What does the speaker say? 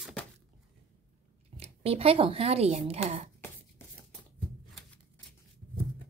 มีไพ่ของ5เหรียญค่ะ